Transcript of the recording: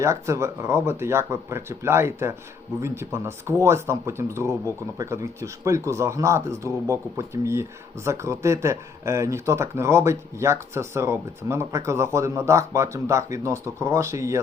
Як це ви робите, як ви причіпляєте, бо він типу насквозь, там потім з другого боку, наприклад, він хотів шпильку загнати, з другого боку потім її закрутити. Ніхто так не робить, як це все робиться. Ми, наприклад, заходимо на дах, бачимо, дах відносно хороший, є.